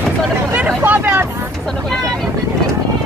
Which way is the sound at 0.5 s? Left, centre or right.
Right.